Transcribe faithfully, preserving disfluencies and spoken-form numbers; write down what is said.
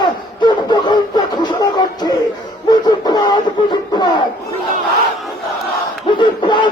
তীব্র কণ্ঠে ঘোষণা করছি, মুজিববাদ, মুজিববাদ, মুজিববাদ।